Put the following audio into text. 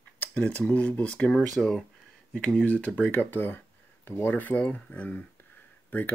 And it's a movable skimmer, so you can use it to break up the water flow and break